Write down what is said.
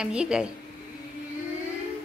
Em viết đi.